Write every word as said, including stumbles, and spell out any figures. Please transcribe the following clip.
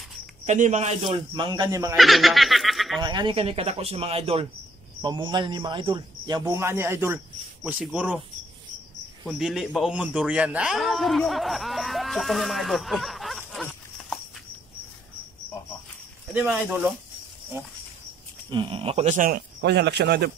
Kani mga idol, mangga ni mga idol na. Mga ngani kani kadako sa mga idol. Mamunga ni mga idol. Yang bunga ni idol. O siguro kung dili baongon durian. Ah, durian. So kani mga idol. Uy. Oh, oh. Kani mga idol oh. Oh. Mm, ako na siyang ako siyang leksyon idol.